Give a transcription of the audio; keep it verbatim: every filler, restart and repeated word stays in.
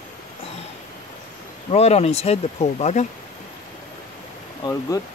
Right on his head, the poor bugger. All good.